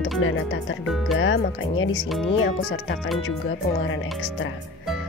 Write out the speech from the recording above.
Untuk dana tak terduga, makanya di sini aku sertakan juga pengeluaran ekstra.